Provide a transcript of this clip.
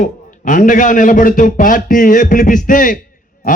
అండగా నిలబడుతూ పార్టీ ఏ పిలిపిస్తే.